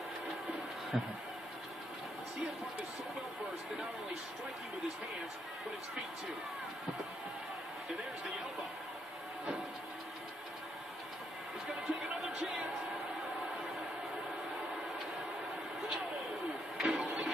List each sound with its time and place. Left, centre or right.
0.9 s speech: centre
11.6 s music: centre
16.8 s printer: centre